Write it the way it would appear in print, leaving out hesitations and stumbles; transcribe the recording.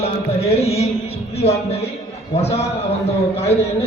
ಅಂತ ಹೇಳಿ ಈ ಸುಗ್ರೀವಾಜ್ಞೆಯಲ್ಲಿ ಹೊಸ ಒಂದು ಕಾಯ್ದೆಯನ್ನು.